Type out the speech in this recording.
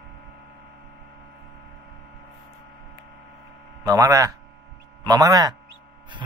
Mở mắt ra. Mở mắt ra.